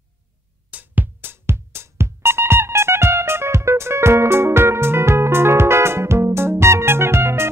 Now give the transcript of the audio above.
(no speech)